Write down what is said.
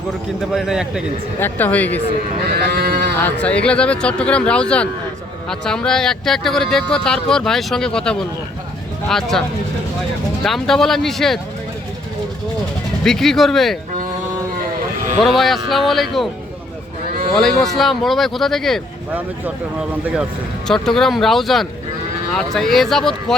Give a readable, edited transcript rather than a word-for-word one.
গরু কিনতে পারি না, একটা কিনছি। একটা হয়ে গেছে। আচ্ছা, এগুলা যাবে চট্টগ্রাম রাউজান। আচ্ছা, আমরা একটা একটা করে দেখবো, তারপর ভাইয়ের সঙ্গে কথা বলবো। আচ্ছা, দামটা বলা নিষেধ, বিক্রি করবে। বড় ভাই আসসালামু আলাইকুম। ওয়ালাইকুম আসসালাম। বড় ভাই কোথা থেকে? ভাই আমি চট্টগ্রাম রাউজান থেকে আসছি। চট্টগ্রাম রাউজান। আচ্ছা, এ যাবৎ।